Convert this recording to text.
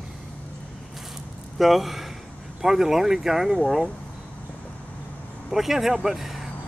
So, probably the lonely guy in the world. But I can't help but